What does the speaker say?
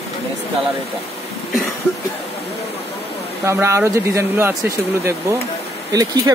Next colour এটা। তো আমরা আরো যে ডিজাইনগুলো আছে সেগুলো দেখবো। এগুলো কি?